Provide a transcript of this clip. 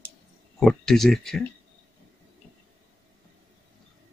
কোডটি রেখে।